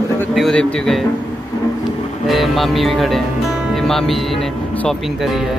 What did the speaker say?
देखो देव देवते गए, ये मामी भी खड़े हैं, ये मामी जी ने शॉपिंग करी है।